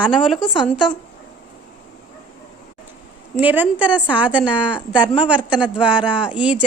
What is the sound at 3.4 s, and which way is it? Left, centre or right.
A woman's voice, centre.